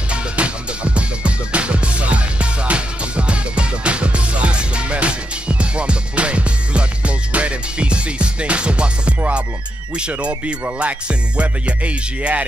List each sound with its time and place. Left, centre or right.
0.1 s music: right
9.9 s speech: right
10.8 s music: right